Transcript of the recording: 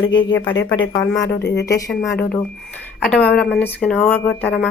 ಹುಡುಗಿಗೆ ಪದೇ ಪದೇ ಕಾಲ್ ಮಾಡೋದು, ಇರಿಟೇಷನ್ ಮಾಡೋದು ಅಥವಾ ಅವರ ಮನಸ್ಸಿಗೆ ನೋವಾಗೋ ಥರ.